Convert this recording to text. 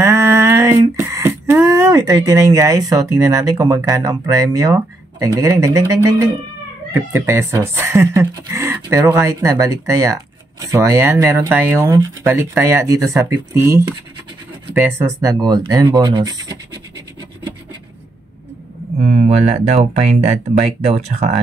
Ah, may 39 guys. So, tingnan natin kung magkano ang premyo. Ding, ding, ding, ding, ding, ding, ding, ding. 50 pesos. Pero kahit na, balik taya. So, ayan, meron tayong balik taya dito sa 50 pesos na gold. And bonus. Wala daw. Find at bike daw, tsaka.